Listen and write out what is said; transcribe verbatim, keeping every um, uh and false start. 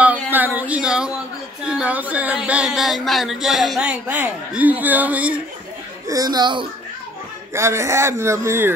Niner, you know, you know what I'm saying? Bang, bang, Niner gang. Bang, bang. You feel me? You know, got it happening up in here.